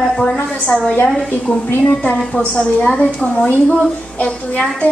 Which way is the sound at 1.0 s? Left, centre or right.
Centre.